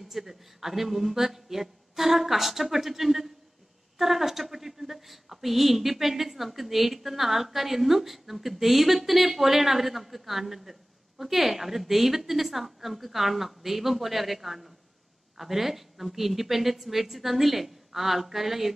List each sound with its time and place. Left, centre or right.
0.1 s a woman's voice: centre